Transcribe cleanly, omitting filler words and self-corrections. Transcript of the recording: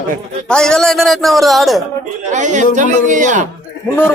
இதெல்லாம் என்ன ரேட்னா வருது ஆடு? 300.